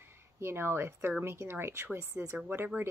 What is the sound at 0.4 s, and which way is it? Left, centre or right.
Speech, right.